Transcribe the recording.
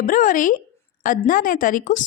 February 16ನೇ ತಾರೀಕು.